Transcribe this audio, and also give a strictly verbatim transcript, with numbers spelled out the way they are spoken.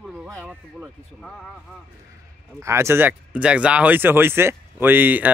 আচ্ছা যাক যাক, যা হয়েছে হয়েছে ওই।